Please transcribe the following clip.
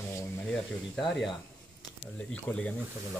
In maniera prioritaria il collegamento con la